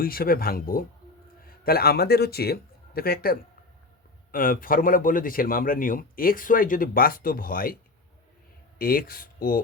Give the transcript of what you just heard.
হিসেবে ভাঙবো। তাহলে আমাদের হচ্ছে, দেখো, একটা ফর্মুলা বলে দিয়েছিলাম আমরা, নিয়ম, এক্স ওয়াই যদি বাস্তব হয়, এক্স ও।